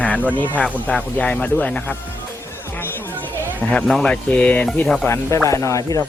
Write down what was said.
หารวันนี้พาคุณตาคุณยายมาด้วยนะครับ นะครับ น้องราเชนพี่ทอฝันบ๊ายบายหน่อยพี่ทอ